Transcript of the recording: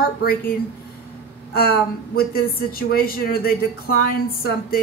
Heartbreaking within a situation, or they decline something.